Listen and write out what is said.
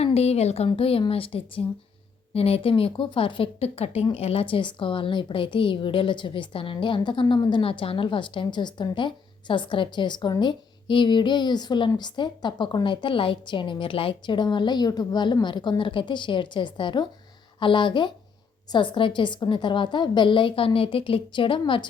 అండి, welcome to MI stitching. నేనైతే మీకు పర్ఫెక్ట్ కటింగ్ ఎలా చేసుకోవాలనో ఇప్పుడైతే ఈ వీడియోలో చూపిస్తానండి. అంతకన్నా ముందు నా channel first time చూస్తుంటే సబ్స్క్రైబ్ చేసుకోండి. ఈ వీడియో యూస్ఫుల్ అనిపిస్తే తప్పకుండా అయితే లైక్ చేయండి. మీరు లైక్ చేయడం వల్ల యూట్యూబ్ వాళ్ళు మరికొందరికైతే షేర్ చేస్తారు. అలాగే సబ్స్క్రైబ్ చేసుకున్న తర్వాత బెల్ ఐకాన్ని అయితే క్లిక్ చేయడం మర్చిపోకండి.